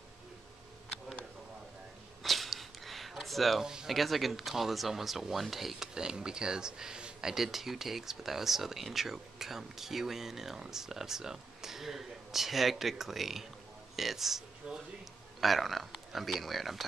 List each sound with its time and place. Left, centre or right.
2.2 s a sound: centre
3.8 s speech: centre
5.9 s speech: centre
7.2 s speech: centre
14.7 s speech: centre
15.4 s speech: centre